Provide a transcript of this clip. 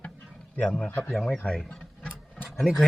ยังนะครับยังไม่ไข่ อันนี้คือ